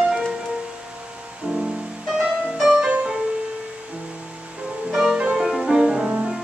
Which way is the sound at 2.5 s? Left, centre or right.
Centre.